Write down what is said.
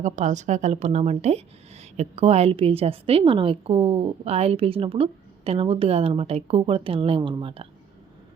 పలచగా కలుపుకున్నామంటే ఎక్కువ ఆయిల్ పీల్చేస్తుంది. మనం ఎక్కువ ఆయిల్ పీల్చినప్పుడు తినబుద్ధి కాదనమాట, ఎక్కువ కూడా తినలేము అనమాట.